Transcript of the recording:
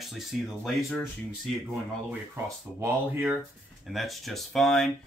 Actually see the lasers. You can see it going all the way across the wall here, and that's just fine.